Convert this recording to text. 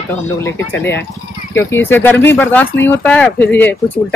तो हम लोग लेके चले आए, क्योंकि इसे गर्मी बर्दाश्त नहीं होता है, फिर ये कुछ उल्टा।